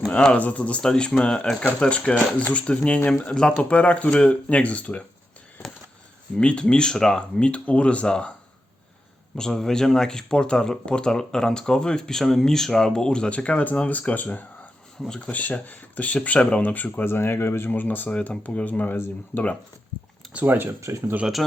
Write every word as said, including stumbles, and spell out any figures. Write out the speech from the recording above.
Ale za to dostaliśmy e, karteczkę z usztywnieniem dla topera, który nie egzystuje. Meet Mishra, Meet Urza. Może wejdziemy na jakiś portal, portal randkowy i wpiszemy Mishra albo Urza. Ciekawe, co nam wyskoczy. Może ktoś się, ktoś się przebrał na przykład za niego i będzie można sobie tam porozmawiać z nim. Dobra. Słuchajcie, przejdźmy do rzeczy.